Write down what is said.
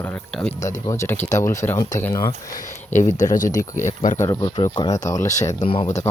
করার একটা বিদ্যা দিব, যেটা কিতাবুল ফেরাউন থেকে নেওয়া। এই বিদ্যাটা যদি একবার কারোর উপর প্রয়োগ করা হয় তাহলে সে একদম মহাবোধে।